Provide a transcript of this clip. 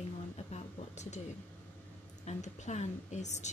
On about what to do, and the plan is.